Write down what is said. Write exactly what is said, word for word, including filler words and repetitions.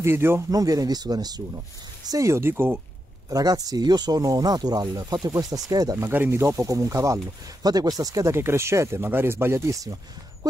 Video non viene visto da nessuno. Se io dico: ragazzi, io sono natural, fate questa scheda, magari mi dopo come un cavallo, fate questa scheda che crescete, magari è sbagliatissima.